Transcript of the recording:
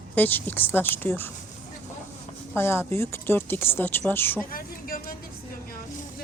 5X large diyor. Bayağı büyük. 4X large var şu.